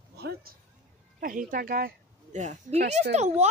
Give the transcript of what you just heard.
What? I hate that guy. Yeah. You used to